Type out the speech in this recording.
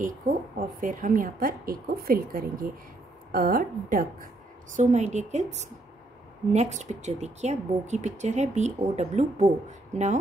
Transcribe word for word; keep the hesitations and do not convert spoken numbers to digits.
ए को और फिर हम यहाँ पर ए को फिल करेंगे, a duck. So my dear kids, next picture देखिए आप, बो की पिक्चर है, B O W bow. Now.